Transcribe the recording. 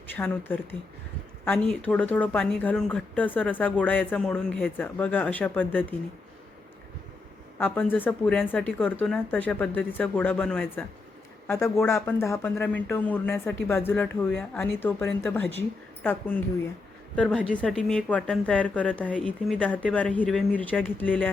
छान उतरते. आणि थोडं थोडं पाणी घालून घट्ट असं रसा गोळा याचा मोडून घ्यायचा. बघा अशा पद्धतीने आपण जसं पुऱ्यांसाठी करतो ना तशा पद्धतीचा गोळा बनवायचा. आता गोळा आपण 10-15 मिनटं मुरण्यासाठी बाजूला ठेवूया आणि तोपर्यंत भाजी टाकून घेऊया. तर भाजीसाठी मी एक वाटण तयार करत आहे. इथे मी 10 ते 12 हिरव्या मिरच्या घेतलेल्या.